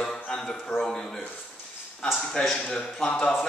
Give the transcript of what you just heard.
And the peroneal nerve. Ask your patient to plantar.